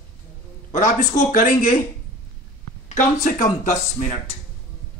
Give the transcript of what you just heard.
और आप इसको करेंगे कम से कम 10 मिनट।